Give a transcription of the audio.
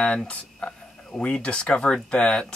And we discovered that